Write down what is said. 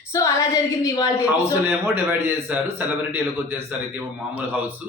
So అలా జరిగింది ఇవాళ. హౌస్ ఏమో డివైడ్ చేశారు, సెలబ్రిటీలకు వచ్చేసరికి ఏమో మామూలు హౌస్.